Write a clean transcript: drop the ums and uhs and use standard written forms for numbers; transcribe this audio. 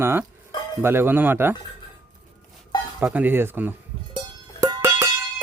భలే ఉందన్నమాట. పక్కన తీసేసుకుందాం.